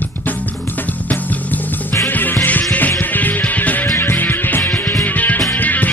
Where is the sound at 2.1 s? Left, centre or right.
Left.